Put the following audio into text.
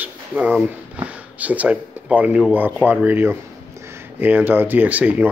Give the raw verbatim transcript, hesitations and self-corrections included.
Um, since I bought a new uh, quad radio and uh, D X eight, you know.